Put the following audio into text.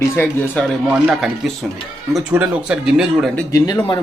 Decide చేశారేమో అని నాకు అనిపిస్తుంది. ఇంకా చూడండి ఒకసారి గిన్నె చూడండి. గిన్నెలో మనం